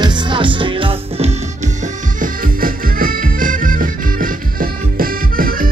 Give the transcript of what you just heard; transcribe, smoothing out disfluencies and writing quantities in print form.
16 lat.